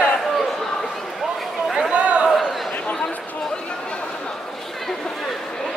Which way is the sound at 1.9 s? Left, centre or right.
Right.